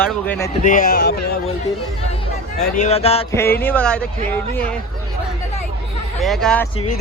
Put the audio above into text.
वाट बघूया, नाही तर ते आपल्याला बोलतील. आणि बघा खेळणी, बघा इथे खेळणी आहे. हे का शिवी.